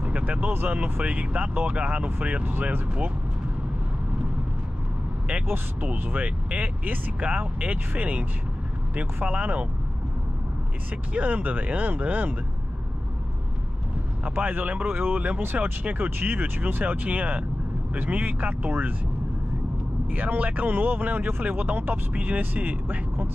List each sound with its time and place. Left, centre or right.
0.0 s speech: right
2.5 s speech: right
5.9 s speech: right
11.1 s speech: right
14.3 s speech: right
20.1 s speech: right